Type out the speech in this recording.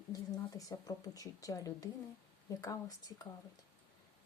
Дізнатися про почуття людини, яка вас цікавить.